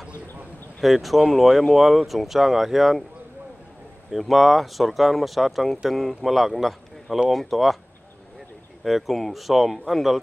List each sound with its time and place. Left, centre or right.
0.7 s speech: centre
4.1 s speech: centre
8.8 s speech: centre